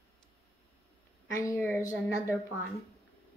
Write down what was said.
And here's another pond.